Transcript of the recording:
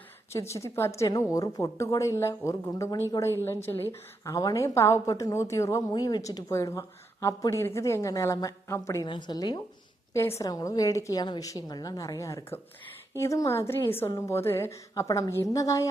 சுற்றி சுற்றி பார்த்துட்டு என்ன ஒரு பொட்டு கூட இல்லை, ஒரு குண்டுமணி கூட இல்லைன்னு சொல்லி அவனே பாவப்பட்டு 101 ரூபா மொய் வச்சுட்டு போயிடுவான். அப்படி இருக்குது எங்கள் நிலமை அப்படின்னு சொல்லியும் பேசுகிறவங்களும் வேடிக்கையான விஷயங்கள்லாம் நிறையா இருக்குது. இது மாதிரி சொல்லும்போது அப்போ நம்ம என்னதான்.